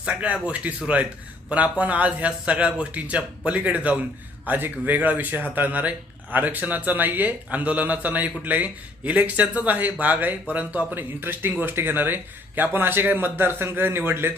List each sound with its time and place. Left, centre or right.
0.0 s speech: centre